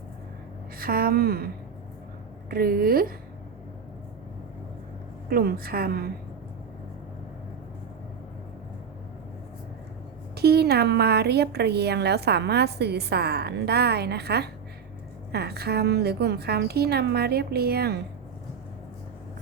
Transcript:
คำ หรือ กลุ่มคำ ที่นำมาเรียบเรียงแล้วสามารถสื่อสารได้นะคะ คำหรือกลุ่มคำที่นำมาเรียบเรียง